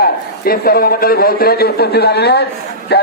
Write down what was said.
ही सर्व मंडळी भोसऱ्याची उपस्थित झालेली आहेत.